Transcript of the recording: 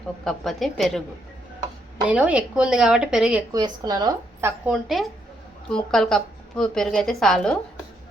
ఒక కప్పు అయితే పెరుగు. నేను ఎక్కువ ఉంది కాబట్టి పెరుగు ఎక్కువ వేసుకున్నాను, తక్కువ ఉంటే ముక్కలు కప్పు పెరుగు అయితే చాలు.